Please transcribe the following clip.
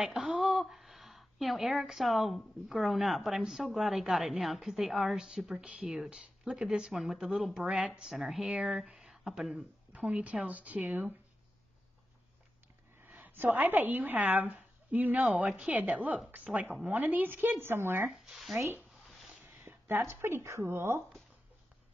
Like, oh, you know, Eric's all grown up, but I'm so glad I got it now because they are super cute. Look at this one with the little barrettes and her hair up in ponytails too. So I bet you have, you know, a kid that looks like one of these kids somewhere, right? That's pretty cool.